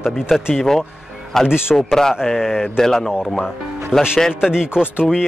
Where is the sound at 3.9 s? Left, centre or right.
Centre.